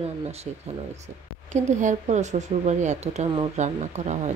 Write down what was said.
রান্না শেখানো হয়েছে। কিন্তু এরপরও শ্বশুরবাড়ি এতটা মোর রান্না করা হয়।